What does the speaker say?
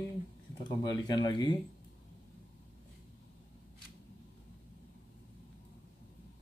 Kita kembalikan lagi.